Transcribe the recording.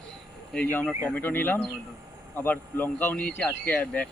এই যে আমরা টমেটো নিলাম, আবার লঙ্কাও নিয়েছি আজকে। ব্যাগ।